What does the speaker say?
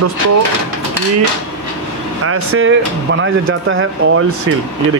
दोस्तों कि ऐसे बनाया जाता है ऑयल सील। ये।